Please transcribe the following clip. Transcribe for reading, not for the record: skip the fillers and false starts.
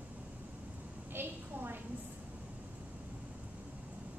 8 coins.